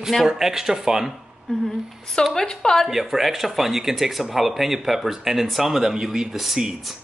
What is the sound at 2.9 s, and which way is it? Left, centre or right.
Speech, centre.